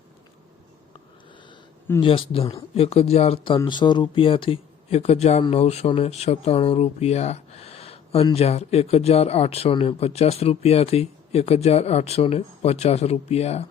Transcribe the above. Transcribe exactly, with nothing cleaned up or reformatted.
જસદણ એક હજાર ત્રણસો રૂપિયાથી એક હજાર નવસો ને સત્તાણું રૂપિયા. અંજાર એક હજાર આઠસો ને પચાસ રૂપિયાથી એક હજાર આઠસો ને પચાસ રૂપિયા.